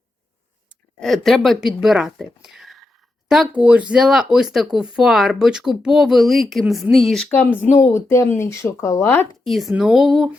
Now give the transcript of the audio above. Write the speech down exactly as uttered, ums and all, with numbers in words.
Е, Треба підбирати. Також взяла ось таку фарбочку по великим знижкам, знову темний шоколад і знову.